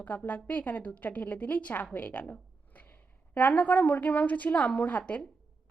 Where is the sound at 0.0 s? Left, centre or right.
Left.